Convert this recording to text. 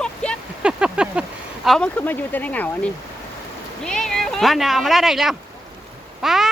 เอามันขึ้นมาอยู่แต่ในเหงาอันนี้ นี่ไง มาเนี่ยเอามาแล้วได้อีกแล้ว ป๊า